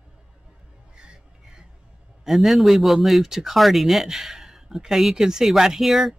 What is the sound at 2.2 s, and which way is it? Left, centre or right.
Speech, centre.